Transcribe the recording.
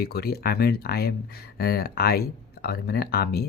করি। আমি, I am, I মানে আমি।